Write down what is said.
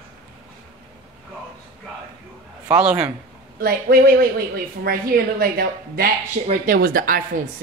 Follow him. Like, wait. From right here, it looked like that shit right there was the iPhone 6.